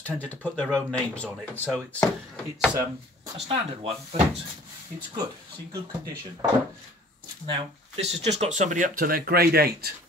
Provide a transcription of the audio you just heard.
Tended to put their own names on it, so it's a standard one, but it's good. It's in good condition. Now, this has just got somebody up to their grade 8.